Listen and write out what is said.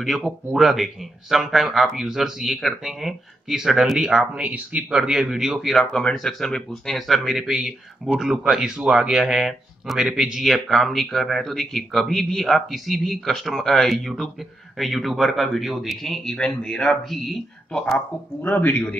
Video को पूरा देखें। समटाइम आप यूजर्स ये करते हैं कि सडनली आपने स्किप कर दिया वीडियो, फिर आप कमेंट सेक्शन में पूछते हैं सर मेरे पे ये बूट लूप का इशू आ गया है, मेरे पे जी ऐप काम नहीं कर रहा है। तो देखिए, कभी भी आप किसी भी कस्टमर यूट्यूबर का वीडियो देखें, इवन मेरा भी, तो आपको पूरा वीडियो।